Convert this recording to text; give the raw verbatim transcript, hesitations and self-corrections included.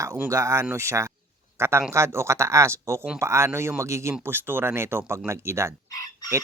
Kung gaano siya katangkad o kataas o kung paano yung magiging postura nito pag nag-edad.